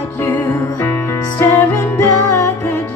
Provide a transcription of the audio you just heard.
You, staring back at.